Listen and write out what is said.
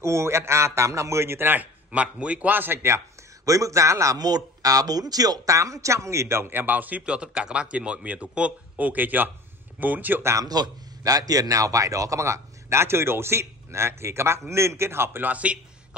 USA 850 như thế này, mặt mũi quá sạch đẹp. Với mức giá là 4.800.000 đồng, em bao ship cho tất cả các bác trên mọi miền Tổ quốc. Ok chưa? 4,8 triệu thôi. Đấy, tiền nào vải đó các bác ạ. Đã chơi đồ xịn đấy, thì các bác nên kết hợp với loa xịn.